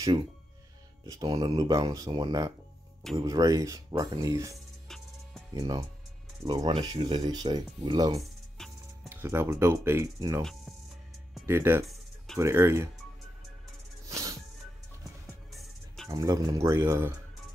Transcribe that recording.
Shoe. Just throwing the New Balance and whatnot. We was raised rocking these, you know, little running shoes, as they say. We love them. So that was dope. They, you know, did that for the area. I'm loving them gray.